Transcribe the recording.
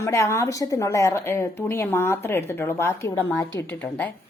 നമ്മുടെ ആവശ്യത്തിനുള്ള തുണിയെ മാത്രമേ എടുത്തിട്ടുള്ളൂ, ബാക്കി ഇവിടെ മാറ്റിയിട്ടിട്ടുണ്ട്.